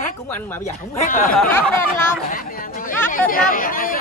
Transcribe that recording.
Hát cũng anh mà bây giờ không hát. Hát lên Long. Hát lên Long.